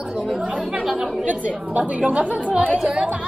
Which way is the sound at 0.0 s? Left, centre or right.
Centre.